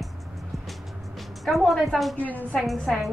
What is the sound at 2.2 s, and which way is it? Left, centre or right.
Speech, left.